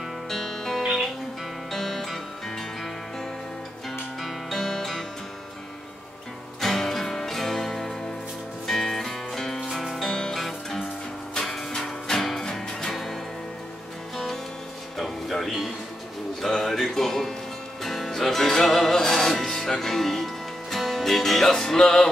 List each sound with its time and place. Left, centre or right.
0.3 s music: centre
6.6 s music: centre
10.0 s music: centre
10.3 s music: centre